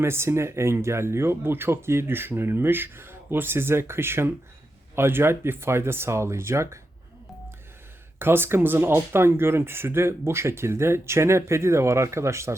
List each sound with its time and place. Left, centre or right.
0.0 s speech: right
8.2 s speech: right